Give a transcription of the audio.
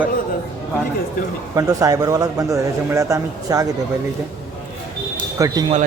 हा ना. पण तो सायबरवालाच बंद होता, त्याच्यामुळे आता आम्ही चहा घेतोय पहिले इथे कटिंगवाला.